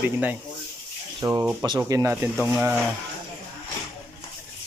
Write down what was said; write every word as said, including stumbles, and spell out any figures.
Bignay. So pasukin natin tong uh,